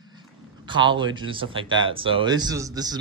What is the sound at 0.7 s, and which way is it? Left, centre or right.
Speech, centre.